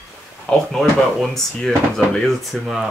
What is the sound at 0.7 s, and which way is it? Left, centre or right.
Speech, centre.